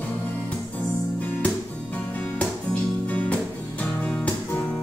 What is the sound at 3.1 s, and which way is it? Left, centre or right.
Music, centre.